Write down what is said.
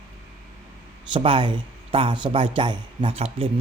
สบายตาสบายใจนะครับเล่ม